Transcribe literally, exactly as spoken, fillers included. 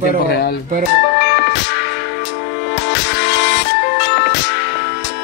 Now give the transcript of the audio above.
Tiempo real. Pero.